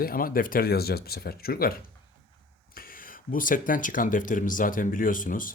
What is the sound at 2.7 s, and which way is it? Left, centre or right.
Speech, left.